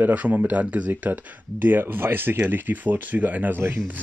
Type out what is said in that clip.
Wer da schon mal mit der Hand gesägt hat, der weiß sicherlich die Vorzüge einer solchen